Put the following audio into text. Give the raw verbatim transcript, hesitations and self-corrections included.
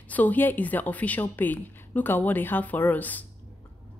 So here is their official page. Look at what they have for us.